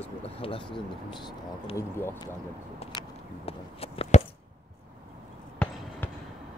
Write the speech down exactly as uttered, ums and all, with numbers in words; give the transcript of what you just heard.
But like I left it in the house. I can even be off. I get it.